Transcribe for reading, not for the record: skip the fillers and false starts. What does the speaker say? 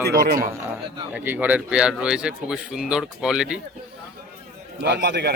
ঘরের মাল। হ্যাঁ, একই ঘরের পেয়ার রয়েছে, খুবই সুন্দর কোয়ালিটি। নর্মাদি।